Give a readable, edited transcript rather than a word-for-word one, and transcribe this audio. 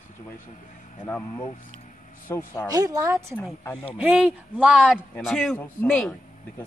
Situation, and I'm most so sorry. He lied to me. I know, ma'am. He lied to me. Because.